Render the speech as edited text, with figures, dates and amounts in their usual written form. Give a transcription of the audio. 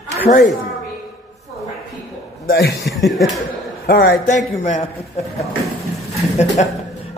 Crazy. Sorry for white people. All right, thank you, ma'am.